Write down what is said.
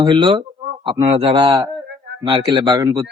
হইলো আপনারা যারা নারকেলের বাগান করতে।